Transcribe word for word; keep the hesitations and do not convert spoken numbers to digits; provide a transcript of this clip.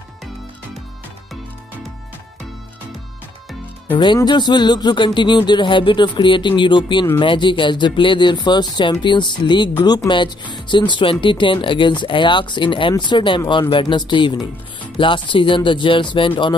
Rangers will look to continue their habit of creating European magic as they play their first Champions League group match since twenty ten against Ajax in Amsterdam on Wednesday evening. Last season, the Gers went on a